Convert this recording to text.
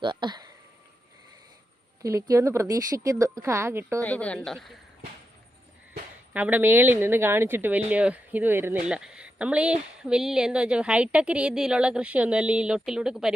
കിളിക്കുമെന്ന് പ്രതീക്ഷിക്കുന്നു. കാ കിട്ടുമെന്ന് കണ്ടോ? അവിടെ മേളിൽ നിന്ന് കാണിച്ചിട്ട് വലിയ ഇത് വരുന്നില്ല. നമ്മൾ ഈ വലിയ എന്താ വെച്ചാൽ ഹൈടെക് രീതിയിലുള്ള കൃഷിയൊന്നുമല്ല ഈ ലൊട്ടിലൂടെ.